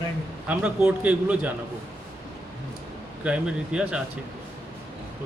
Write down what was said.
আমরা কোর্টকে এগুলো জানাবো, ক্রাইমের ইতিহাস আছে।